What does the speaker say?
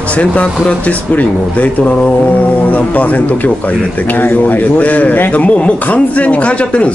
センタークラッチスプリングをデイトナの何パーセント強化入れて、軽量入れて、もう完全に変えちゃってるんです。